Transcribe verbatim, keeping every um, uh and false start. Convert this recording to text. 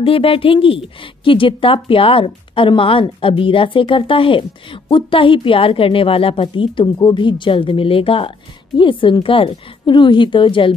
दे बैठेंगी कि जितना प्यार अरमान अबीरा से करता है उतना ही प्यार करने वाला पति तुमको भी जल्द मिलेगा। ये सुनकर रूही तो जल।